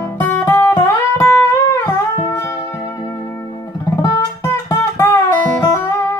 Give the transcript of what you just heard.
(no speech)